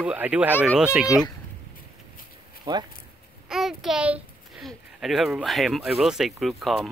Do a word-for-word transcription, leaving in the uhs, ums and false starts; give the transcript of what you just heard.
I do have a real estate group. What? Okay. I do have a, a real estate group called.